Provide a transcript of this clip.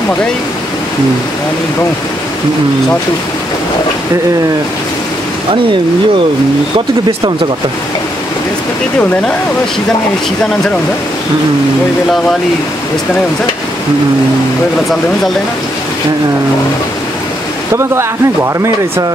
मकै अनि गहुँ, सतु। ए अनि यो कतिको व्यस्त हुन्छ घर त? त्यस्तो त्यति हुँदैन, अब सिजन अनुसार हुन्छ। कोही बेला अब अलि व्यस्त नै हुन्छ, कोही बेला चल्दै पनि चल्दैन। तपाईँको आफ्नै घरमै रहेछ।